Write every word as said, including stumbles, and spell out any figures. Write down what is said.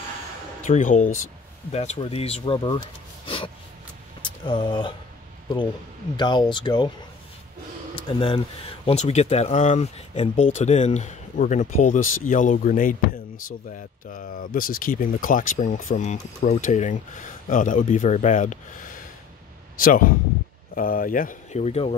Three holes. That's where these rubber uh, little dowels go. And then once we get that on and bolted in, we're gonna pull this yellow grenade pin so that uh, this is keeping the clock spring from rotating. Uh, that would be very bad. So, uh, yeah, here we go.